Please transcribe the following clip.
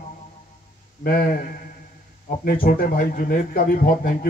मैं अपने छोटे भाई जुनेद का भी बहुत thank you.